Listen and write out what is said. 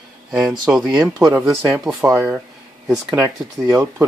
And so the input of this amplifier is connected to the output.